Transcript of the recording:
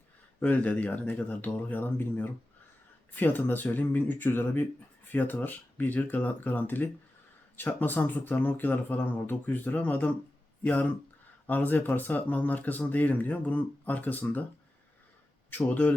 Öyle dedi yani, ne kadar doğru yalan bilmiyorum. Fiyatını da söyleyeyim, 1300 lira bir fiyatı var. Bir yıl garantili. Çakma Samsung'lar, Nokia'lar falan var 900 lira ama adam yarın arıza yaparsa malın arkasında değilim diyor. Bunun arkasında. Çoğu da öyle.